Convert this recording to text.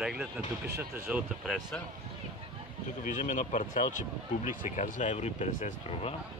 Преглед на тукашната жълта преса. Тук виждаме едно парцалче Публик се казва, евро и 50 струва.